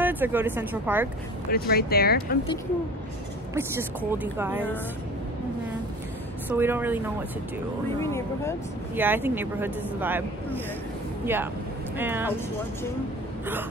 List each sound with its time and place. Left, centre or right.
0.0 s speech: centre
1.5 s speech: left
3.5 s speech: centre
6.5 s speech: centre
8.0 s speech: centre
8.9 s speech: centre
12.0 s speech: centre